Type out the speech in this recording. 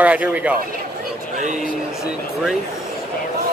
All right, here we go. Amazing Grace.